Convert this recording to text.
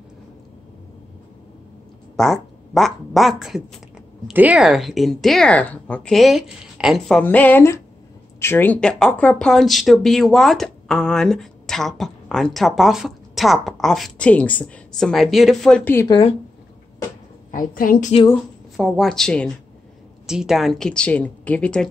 Back, back, back there, in there, okay? And for men, drink the okra punch to be what? On top, on top of top of things. So my beautiful people, I thank you for watching Ddawn Kitchen. Give it a